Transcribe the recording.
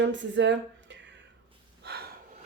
Size.